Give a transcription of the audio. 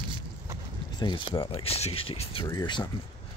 I think it's about like 63 or something.